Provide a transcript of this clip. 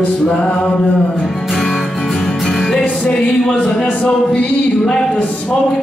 Louder. They say he was an SOB who liked to smoke.